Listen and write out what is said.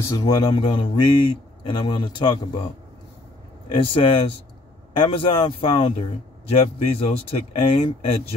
This is what I'm going to read and I'm going to talk about. It says, Amazon founder Jeff Bezos took aim at